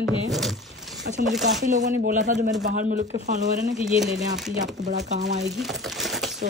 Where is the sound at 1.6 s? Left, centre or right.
Right.